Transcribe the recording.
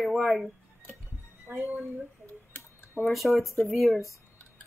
Where are you? Why you want to look at it? I want to show it to the viewers.